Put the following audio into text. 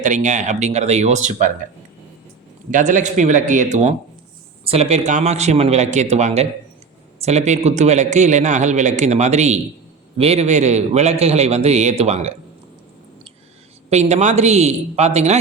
ஏற்றுறீங்க அப்படிங்கிறத யோசிச்சு பாருங்கள். கஜலட்சுமி விளக்கு ஏற்றுவோம், சில பேர் காமாட்சி அம்மன் விளக்கு ஏற்றுவாங்க, சில பேர் குத்து விளக்கு இல்லைன்னா அகல் விளக்கு, இந்த மாதிரி வேறு வேறு விளக்குகளை வந்து ஏற்றுவாங்க. இப்போ இந்த மாதிரி பார்த்திங்கன்னா